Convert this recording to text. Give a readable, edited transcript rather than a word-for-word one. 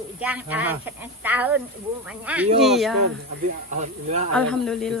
Ujang setahun ibu banyak. Iya. Alhamdulillah. Alhamdulillah.